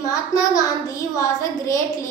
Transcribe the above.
Mahatma Gandhi was a great leader.